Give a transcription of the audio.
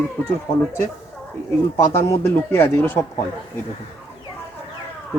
প্রচুর ফল হচ্ছে, এগুলো পাতার মধ্যে লুকিয়ে আছে, এগুলো সব ফল। এই দেখুন। তো।